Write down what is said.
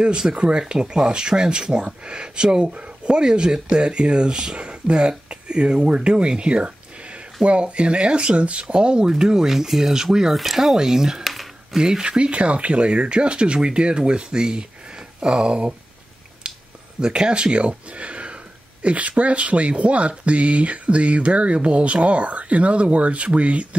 Is the correct Laplace transform. So what is it that we're doing here? Well, in essence, all we're doing is we are telling the HP calculator, just as we did with the Casio, expressly what the variables are. In other words,